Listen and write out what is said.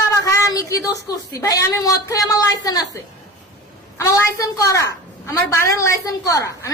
বাবা খায়, আমি কি দোষ করছি ভাই? আমি মদ খাই, আমার লাইসেন্স আছে, আমার লাইসেন্স করা, আমার বারের লাইসেন্স করা। আমি।